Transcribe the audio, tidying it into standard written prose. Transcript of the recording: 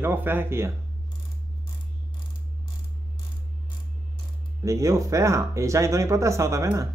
Ligar o ferro aqui, ó. Liguei o ferro, ele já entrou em proteção, tá vendo?